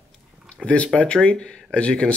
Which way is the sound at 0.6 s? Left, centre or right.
Left.